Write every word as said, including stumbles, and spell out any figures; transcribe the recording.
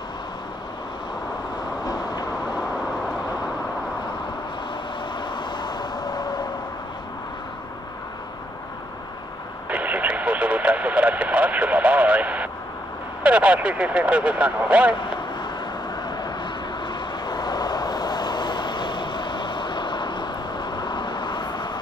A B C three four Zulu Tango, contact departure, bye-bye. Departure A B C three four Zulu Tango, bye.